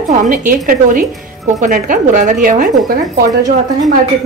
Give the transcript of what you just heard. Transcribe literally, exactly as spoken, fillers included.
तो हमने एक कटोरी कोकोनट का बुरादा लिया हुआ है। कोकोनट पाउडर जो आता है मार्केट।